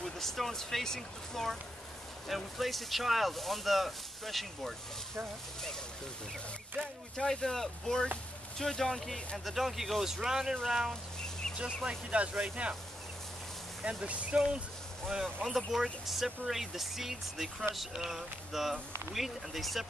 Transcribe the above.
With the stones facing the floor, and we place a child on the threshing board. Then we tie the board to a donkey, and the donkey goes round and round, just like he does right now. And the stones on the board separate the seeds. They crush the wheat and they separate.